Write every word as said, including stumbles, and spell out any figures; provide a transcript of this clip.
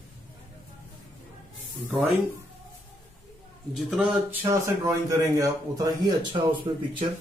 Drawing जितना अच्छा से ड्राइंग करेंगे आप उतना ही अच्छा उसमें पिक्चर।